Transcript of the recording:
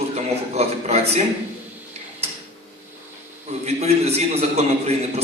Та умов оплати праці. Відповідно, згідно закону України про